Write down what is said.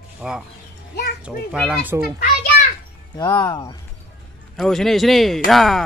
Wah. Coba langsung. Ya. Ayo sini, sini. Ya.